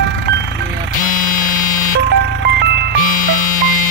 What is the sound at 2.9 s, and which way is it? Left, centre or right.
Music, left.